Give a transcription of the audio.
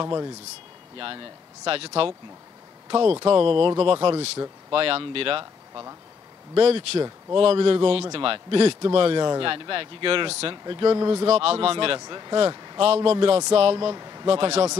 Rahmanıyız biz. Yani sadece tavuk mu? Tavuk tamam ama orada bakarız işte. Bayan bira falan. Belki olabilir de olmayabilir. Bir ihtimal. Bir ihtimal yani. Yani belki görürsün. Gönlümüzü kaptırırsak. Alman birası. He, Alman birası, Alman Natasha'sı.